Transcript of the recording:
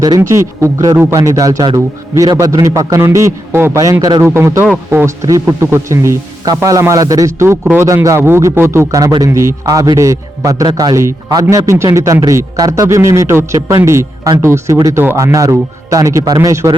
ధరించి ఉగ్ర రూపాన్ని దాల్చాడు. వీరభద్రుని పక్క నుండి ఓ భయంకర రూపముతో ఓ స్త్రీ పుట్టుకొచ్చింది. కపాలమాల ధరిస్తూ క్రోధంగా ఊగిపోతూ కనబడింది. ఆవిడే భద్రకాళి. ఆజ్ఞాపించండి తండ్రి, కర్తవ్యమేమిటో చెప్పండి అంటూ శివుడితో అన్నారు. దానికి పరమేశ్వరుడు.